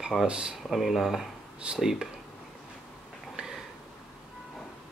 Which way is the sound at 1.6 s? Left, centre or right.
Centre.